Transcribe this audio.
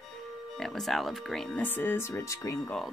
That was olive green. This is rich green gold.